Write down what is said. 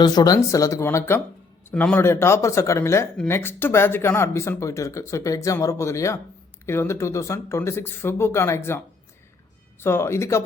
Students எல்லாத்துக்கும் வணக்கம். நம்மளுடைய டாப்பர்ஸ் அகாடமியில் நெக்ஸ்ட் பேட்சுக்கான அட்மிஷன் போயிட்டு இருக்குது. ஸோ இப்போ எக்ஸாம் வரப்போகுது இல்லையா? இது வந்து 2026 ஃபெப்புக்கான எக்ஸாம். ஸோ இதுக்கப்புறம்.